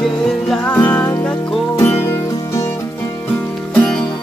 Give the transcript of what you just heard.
Lang ako.